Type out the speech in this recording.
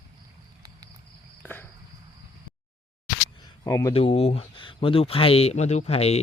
ออกมาดูไผ่มาดูไผ่